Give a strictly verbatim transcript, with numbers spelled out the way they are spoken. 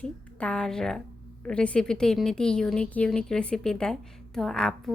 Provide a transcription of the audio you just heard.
তার রেসিপি তো এমনিতেই unique unique recipe দেয়। তো আপু।